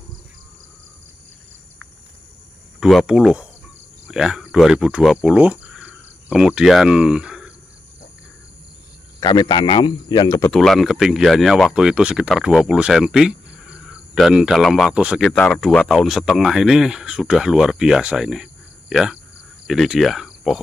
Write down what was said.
ya, 2020. Kemudian kami tanam yang kebetulan ketinggiannya waktu itu sekitar 20 cm, dan dalam waktu sekitar 2 tahun setengah ini sudah luar biasa ini ya. Ini dia pohon.